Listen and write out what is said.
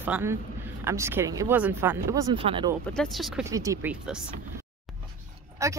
Fun. I'm just kidding. It wasn't fun. It wasn't fun at all. But let's just quickly debrief this. Okay.